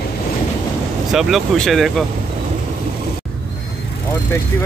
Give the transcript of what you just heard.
सब लोग खुश है देखो। और फेस्टिवल।